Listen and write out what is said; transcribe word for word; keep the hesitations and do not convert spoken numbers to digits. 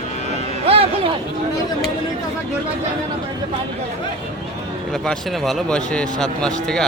এগুলো পার্সেন্টে ভালো, বয়সে সাত মাস থেকে।